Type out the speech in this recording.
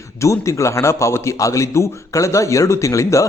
June ತಿಂಗಳ ಹಣ ಪಾವತಿ ಆಗಲಿದ್ದು, ಕಳೆದ 2 ತಿಂಗಳಿಂದ.